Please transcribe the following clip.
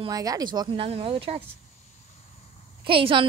My God, he's walking down the middle of the tracks. Okay, he's on.